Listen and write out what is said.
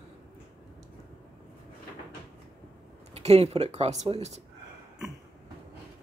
Can you put it crossways?